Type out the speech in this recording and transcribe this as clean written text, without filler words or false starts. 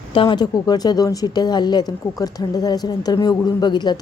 त्या माझ्या कुकरच्या 2 शिट्ट्या झालेल्या आहेत आणि कुकर थंड झाल्याच्या नंतर मी उघडून बघितला.